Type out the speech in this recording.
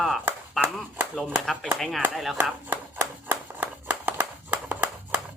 ปั๊มลมนะครับ ไปใช้งานได้แล้วครับ